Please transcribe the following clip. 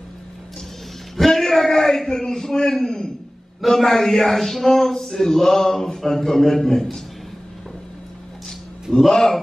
Premye bagay ke nou jwenn nan maryaj lan, se love and commitment. Love.